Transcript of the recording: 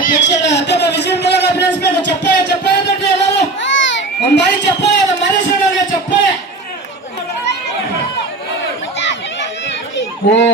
ಪ್ರೇಕ್ಷಕರ ಅತ್ಯಂತ ವಿಸಿಲ್ ಮೂಲಕ ಅಭಿನಂದಿಸಬೇಕು. ಚಪ್ಪಾಳೆ, ಚಪ್ಪಾಳೆ ತಟ್ಟಿ ಎಲ್ಲರೂ. ಒಂದ್ ಬಾರಿ ಚಪ್ಪಾಳೆ ನಮ್ಮ ಮಹೇಶ್ ಅವ್ರಿಗೆ ಚಪ್ಪಾಳೆ. ಓ.